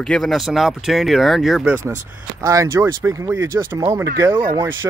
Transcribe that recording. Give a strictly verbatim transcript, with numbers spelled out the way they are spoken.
Giving us an opportunity to earn your business. I enjoyed speaking with you just a moment ago. I want to show